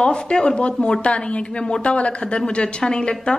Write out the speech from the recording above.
Soft है और बहुत मोटा नहीं है, क्योंकि मोटा वाला खद्दर मुझे अच्छा नहीं लगता।